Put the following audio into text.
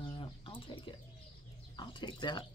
I'll take it. I'll take that.